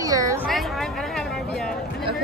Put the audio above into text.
Yours. I don't have an RBO.